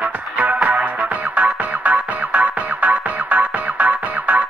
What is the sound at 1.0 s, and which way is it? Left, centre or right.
Music, right.